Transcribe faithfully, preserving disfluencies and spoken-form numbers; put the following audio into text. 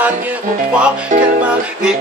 Manière, faut croire qu'elle m'a.